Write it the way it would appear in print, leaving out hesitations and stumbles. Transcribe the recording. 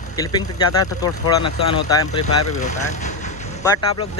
Clipping तक जाता है तो थोड़ा नुकसान होता है, एम्पलीफायर पे भी होता है। बट आप लोग।